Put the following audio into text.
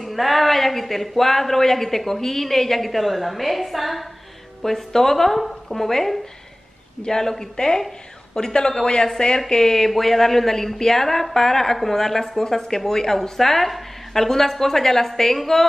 Nada, ya quité el cuadro, ya quité cojines, ya quité lo de la mesa. Pues todo, como ven, ya lo quité. Ahorita lo que voy a hacer que voy a darle una limpiada para acomodar las cosas que voy a usar. Algunas cosas ya las tengo.